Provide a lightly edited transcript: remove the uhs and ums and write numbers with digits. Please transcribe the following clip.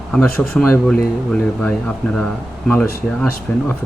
আমরা সবসময় বলি ভাই আপনারা মালয়েশিয়া আসবেন।